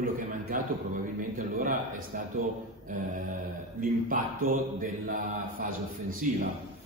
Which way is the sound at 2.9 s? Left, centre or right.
Right.